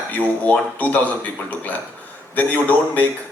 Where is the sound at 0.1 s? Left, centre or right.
Left.